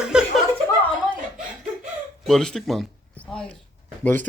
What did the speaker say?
Atma ama. Barıştık mı? Hayır. Barıştık.